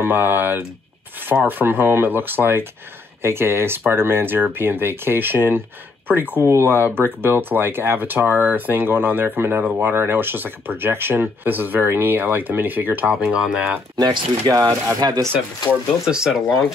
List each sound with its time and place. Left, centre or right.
0.0 s speech: right
13.1 s speech: centre
14.4 s speech: right
16.1 s speech: centre